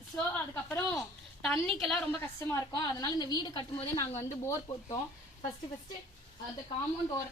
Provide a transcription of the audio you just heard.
So அதுக்கப்புறம் தண்ணிக்கெல்லாம் ரொம்ப கஷ்டமா இருக்கும். அதனால இந்த வீடு கட்டும்போதே நாங்கள் வந்து போர் போட்டோம். ஃபர்ஸ்ட் அந்த காம்பவுண்ட்.